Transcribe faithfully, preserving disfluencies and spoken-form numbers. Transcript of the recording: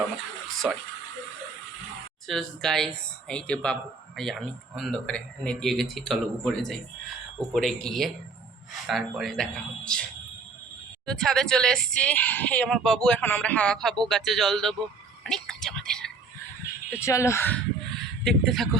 আমাকে, sorry guys. এই যে বাবু, এই আমি অন্ধকারে নেতিয়ে গেছি। চলো উপরে যাই, উপরে গিয়ে তারপরে দেখা হচ্ছে। তো ছাদে চলে এসেছি, এই আমার বাবু। এখন আমরা হাওয়া খাবো, গাছে জল দেবো, অনেক কাজ আমাদের। তো চলো দেখতে থাকো।